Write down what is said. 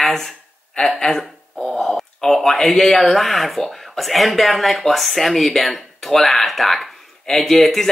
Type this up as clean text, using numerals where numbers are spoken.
Ez egy ilyen lárva. Az embernek a szemében találták. Egy